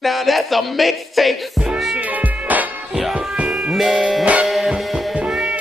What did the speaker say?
Now that's a mixtape. Yeah. Man.